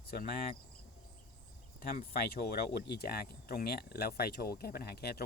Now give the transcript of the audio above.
ส่วนมาก ถ้าไฟโชว์เราอุด EGR ตรงเนี้ยแล้วไฟโชว์แก้ปัญหาแค่ตรง